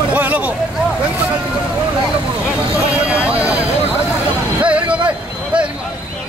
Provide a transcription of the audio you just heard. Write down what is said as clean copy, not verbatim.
போ.